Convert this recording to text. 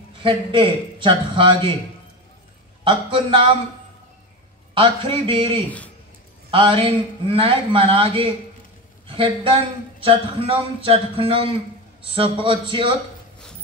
ख़ेड्डे चटख़ा गे। अक्कुन नाम आखिरी बीरी arene nag मना गे ख़ेड्डन चटख़नुम चटख़नुम सोपओत चिओत।